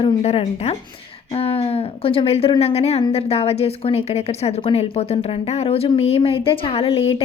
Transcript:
ఉండరంట. కొంచెం వెళ్తురుండగానే అందరు దావత్ చేసుకొని ఎక్కడెక్కడ చదువుకొని వెళ్ళిపోతుంటారంట. ఆ రోజు మేమైతే చాలా లేట్.